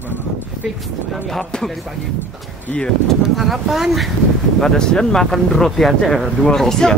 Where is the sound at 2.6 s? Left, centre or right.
Centre.